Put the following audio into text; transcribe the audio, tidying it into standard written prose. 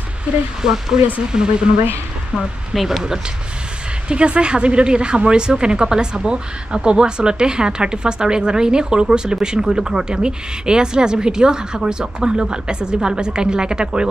ইয়াতে ৱাক কৰি আছে কোনোবাই কোনোবাই মোৰ নেইবাৰহুডত। ঠিক আছে, আজিৰ ভিডিঅ'টো ইয়াতে সামৰিছোঁ। কেনেকুৱা পালে চাব, ক'ব। আচলতে 31st আৰু 1 জানুৱাৰী এনেই সৰু সৰু চেলিব্ৰেশ্যন কৰিলোঁ ঘৰতে আমি। এই আছিলে আজিৰ ভিডিঅ'। আশা কৰিছোঁ অকণমান হ'লেও ভাল পাইছে। যদি ভাল পাইছে, কাইণ্ডলি লাইক এটা কৰিব।